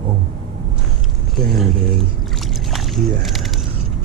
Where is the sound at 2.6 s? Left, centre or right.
Centre.